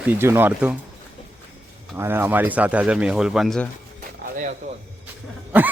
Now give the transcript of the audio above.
ત્રીજું નોરતું અને અમારી સાથે આજે મેહુલ પણ છે.